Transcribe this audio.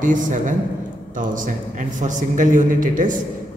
47,000, and for single unit it is